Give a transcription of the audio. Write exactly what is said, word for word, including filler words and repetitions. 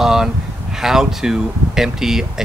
On how to empty a